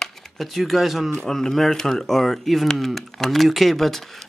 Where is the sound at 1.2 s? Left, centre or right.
Centre.